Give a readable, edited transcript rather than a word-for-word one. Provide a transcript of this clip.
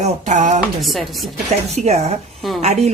ஒட்டா இருந்தது. சரி, சரி. இப்ப தரிசிகா அடியில்.